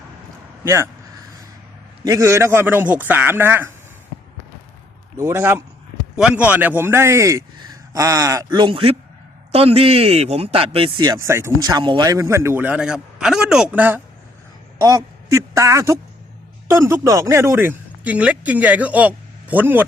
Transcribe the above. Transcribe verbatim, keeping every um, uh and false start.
เนี่ย นี่คือนครพนมหกสามนะฮะ ดูนะครับ วันก่อนเนี่ยผมได้ อ่าลงคลิปต้นที่ผมตัดไปเสียบใส่ถุงชำเอาไว้เพื่อนๆดูแล้วนะครับ อันนั้นก็ดกนะฮะ ออกติดตาทุก ต้นทุกดอกเนี่ยดูดิ กิ่งเล็กกิ่งใหญ่ก็ออกผลหมด